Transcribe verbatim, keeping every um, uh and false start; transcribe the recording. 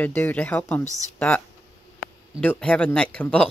To do to help them stop do, having that convulsion.